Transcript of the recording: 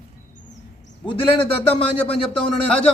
బుద్ధి లేని దద్దమ్మ అని చెప్పని చెప్తా ఉన్నాను.